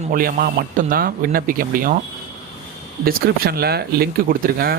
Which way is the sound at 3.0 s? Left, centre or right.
Right.